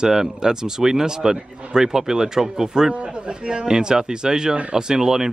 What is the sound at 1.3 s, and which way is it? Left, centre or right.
Speech, right.